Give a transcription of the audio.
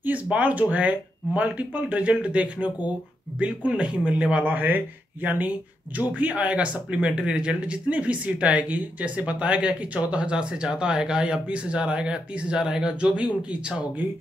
इस बार जो है मल्टीपल रिजल्ट देखने को बिल्कुल नहीं मिलने वाला है। यानी जो भी आएगा सप्लीमेंट्री रिजल्ट, जितनी भी सीट आएगी, जैसे बताया गया कि 14,000 से ज़्यादा आएगा या 20,000 आएगा या 30,000 आएगा, जो भी उनकी इच्छा होगी।